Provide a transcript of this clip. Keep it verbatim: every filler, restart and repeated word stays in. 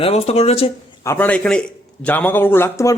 ব্যবস্থা করা রয়েছে। আপনারা এখানে জামা কাপড়গুলো রাখতে পারবেন।